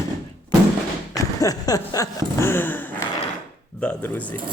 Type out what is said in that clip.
Да, друзі.